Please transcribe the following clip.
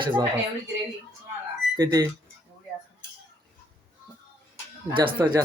जातात. एवढी ग्रेव्ही तुम्हाला? किती? एवढी असं. जास्त जास्त.